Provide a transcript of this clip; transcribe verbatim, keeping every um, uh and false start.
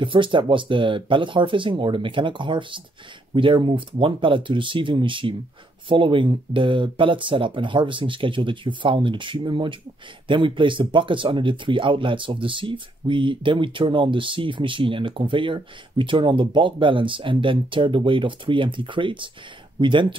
The first step was the pallet harvesting or the mechanical harvest. We there moved one pallet to the sieving machine, following the pallet setup and harvesting schedule that you found in the treatment module. Then we placed the buckets under the three outlets of the sieve. We then we turn on the sieve machine and the conveyor. We turn on the bulk balance and then tare the weight of three empty crates. We then